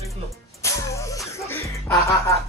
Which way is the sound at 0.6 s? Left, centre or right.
Centre.